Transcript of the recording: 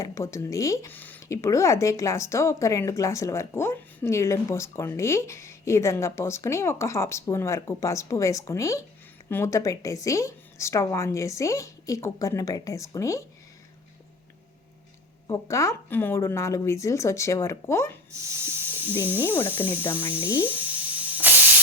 సరిపోతుంది. ఇప్పుడు అదే గ్లాస్తో ఒక 2 గ్లాసుల వరకు నీళ్ళని పోసుకోండి. ఈ విధంగా పోసుకుని ఒక హాఫ్ స్పూన్ వరకు పసుపు వేసుకుని మూత పెట్టేసి స్టవ్ ఆన్ చేసి ఈ కుక్కర్ని పెట్టేసుకుని ఒక 3-4 విజిల్స్ వచ్చే వరకు దీన్ని ఉడకనిద్దామండి.